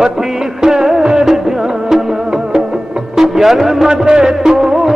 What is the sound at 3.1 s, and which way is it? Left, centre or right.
Speech, centre.